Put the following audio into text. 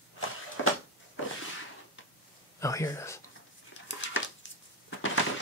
Oh, here it is.